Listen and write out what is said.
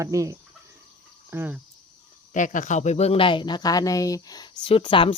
ดนี้ แต่ก็เข้าไปเบิ่งได้นะคะ ในชุด3